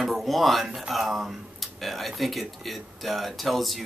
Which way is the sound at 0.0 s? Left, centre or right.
Centre.